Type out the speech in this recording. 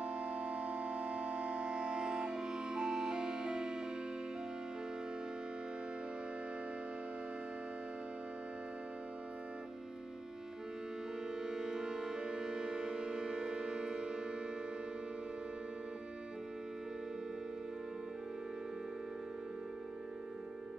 (no speech)